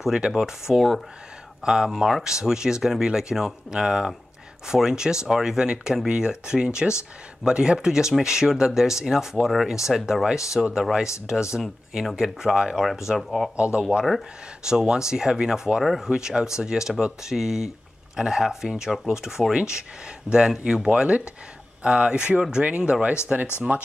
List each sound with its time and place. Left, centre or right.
0.0 s speech: centre
0.7 s speech: centre
1.6 s speech: centre
13.6 s speech: centre
15.8 s speech: centre
16.1 s speech: centre
19.4 s speech: centre
20.2 s speech: centre